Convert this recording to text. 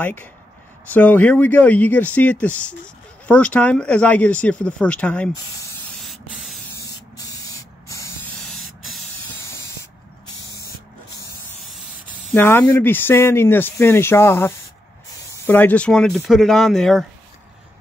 Like. So here we go. You get to see it this first time as I get to see it for the first time. Now I'm going to be sanding this finish off, but I just wanted to put it on there.